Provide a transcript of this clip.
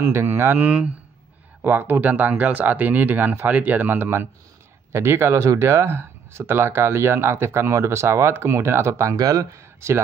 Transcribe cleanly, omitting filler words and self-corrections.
Dengan waktu dan tanggal saat ini dengan valid ya teman-teman. Jadi kalau sudah, setelah kalian aktifkan mode pesawat, kemudian atur tanggal, silahkan.